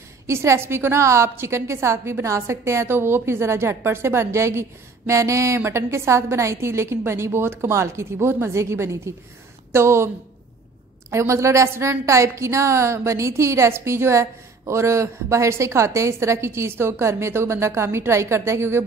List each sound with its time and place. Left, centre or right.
0.3 s a woman's voice: right
11.1 s a woman's voice: right